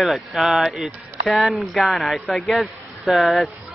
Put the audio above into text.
It's 10 Ghana, so I guess that's